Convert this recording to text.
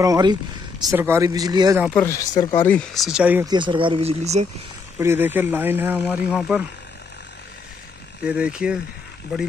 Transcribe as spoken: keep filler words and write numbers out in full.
हमारी सरकारी बिजली है, जहाँ पर सरकारी सिंचाई होती है सरकारी बिजली से। और ये देखिए लाइन है हमारी वहाँ पर, ये देखिए बड़ी।